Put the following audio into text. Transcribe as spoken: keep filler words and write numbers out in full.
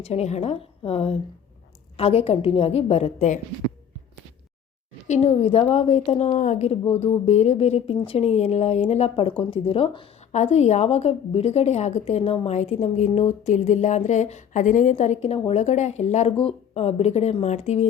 ಪಿಂಚಣಿ ಹಣ ಹಾಗೆ ಕಂಟಿನ್ಯೂ ಆಗಿ ಬರುತ್ತೆ. ಇನ್ನು ವಿಧವಾ ವೇತನ ಆಗಿರ್ಬೋದು, ಬೇರೆ ಬೇರೆ ಪಿಂಚಣಿ ಏನೆಲ್ಲ ಏನೆಲ್ಲ ಪಡ್ಕೊತಿದ್ದೀರೋ ಅದು ಯಾವಾಗ ಬಿಡುಗಡೆ ಆಗುತ್ತೆ ಅನ್ನೋ ಮಾಹಿತಿ ನಮಗೆ ಇನ್ನೂ ತಿಳಿದಿಲ್ಲ. ಅಂದರೆ ಹದಿನೈದನೇ ತಾರೀಕಿನ ಒಳಗಡೆ ಎಲ್ಲರಿಗೂ ಬಿಡುಗಡೆ ಮಾಡ್ತೀವಿ.